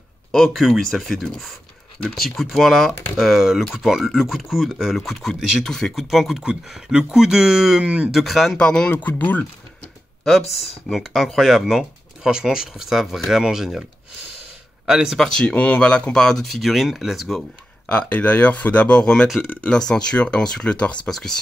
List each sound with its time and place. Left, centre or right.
0.3 s speech: centre
6.7 s speech: centre
7.8 s speech: centre
8.1 s speech: centre
8.5 s speech: centre
9.0 s speech: left
10.9 s speech: centre
14.9 s speech: centre
15.1 s speech: centre
15.5 s speech: left; by 17.4 s centre
17.8 s speech: left
19.4 s speech: left
19.9 s speech: centre